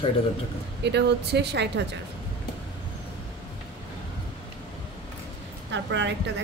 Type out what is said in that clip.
60,000 টাকা। এটা হচ্ছে 60,000। তারপর আরেকটা।